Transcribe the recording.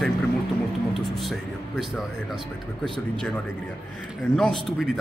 Sempre molto molto molto sul serio, questo è l'aspetto, per questo l'ingenua allegria. Non stupidità.